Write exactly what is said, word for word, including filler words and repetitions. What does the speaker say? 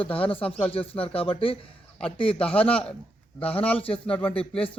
దహన సంస్కారాలు చేస్తున్నారు కాబట్టి అట్టి దహన దహనాలు చేస్తున్నటువంటి ప్లేస్.